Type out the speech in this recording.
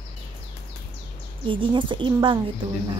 Giginya seimbang gitu. Nah.